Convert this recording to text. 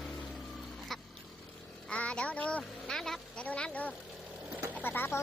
ครับ เดี๋ยวดูน้ำนะครับเดี๋ยวดูน้ำดู จะเปิดฝากระโปรง